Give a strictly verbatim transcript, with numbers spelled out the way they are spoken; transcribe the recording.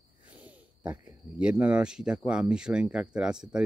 Tak jedna další taková myšlenka, která se tady